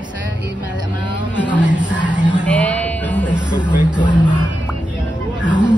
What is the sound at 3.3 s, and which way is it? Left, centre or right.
Music, centre.